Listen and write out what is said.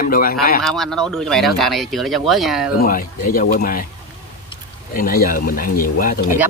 Được ăn không, anh nó đâu đưa cho mày đâu, càng này chừa lại cho quế nha. Đúng rồi, để cho quế mai. Đây, nãy giờ mình ăn nhiều quá tôi nghiệp.